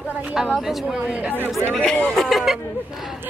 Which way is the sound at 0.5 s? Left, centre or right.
Centre.